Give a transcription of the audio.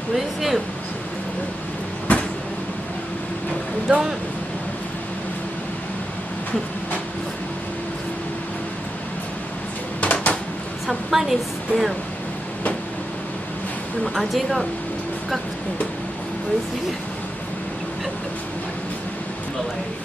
美味しい。うどん。さっぱりして、でも味が深くて美味しい。